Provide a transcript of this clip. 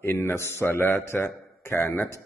Inna salata kanat.